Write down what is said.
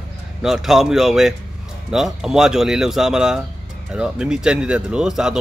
နော်ထောင်းပြီးတော့ပဲနော်အမွားကြော်လေးလှုပ်စားမလား။အဲ့တော့မိမိကြိုက်နေတဲ့သလိုစား။